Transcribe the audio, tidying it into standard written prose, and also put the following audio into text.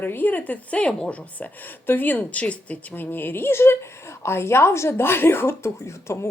Перевірити, це я можу все. То він чистить мені, ріже, а я вже далі готую. Тому.